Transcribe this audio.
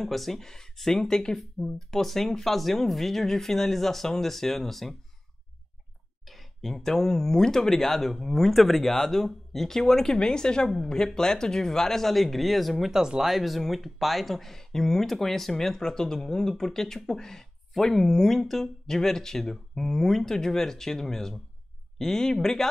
Assim, sem ter que, pô, sem fazer um vídeo de finalização desse ano, assim. Então, muito obrigado, muito obrigado. E que o ano que vem seja repleto de várias alegrias e muitas lives e muito Python e muito conhecimento para todo mundo, porque, tipo, foi muito divertido, muito divertido mesmo. E obrigado.